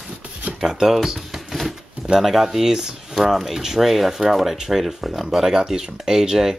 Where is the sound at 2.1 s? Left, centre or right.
Centre.